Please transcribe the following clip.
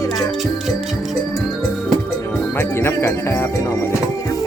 มากินนำกันครับพี่น้อง มาเลย